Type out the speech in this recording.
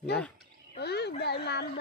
Na. Dal.